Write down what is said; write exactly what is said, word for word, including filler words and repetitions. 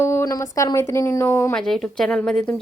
नमस्कार मैत्रिणींनो, माझ्या यूट्यूब चॅनलमध्ये तुमचे.